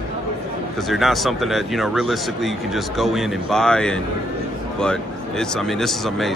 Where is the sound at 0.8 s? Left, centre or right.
Centre.